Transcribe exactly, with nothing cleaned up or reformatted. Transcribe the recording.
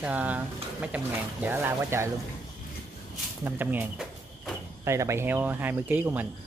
Uh, mấy trăm ngàn, dở la quá trời luôn, năm trăm ngàn. Đây là bầy heo hai mươi ki lô gam của mình.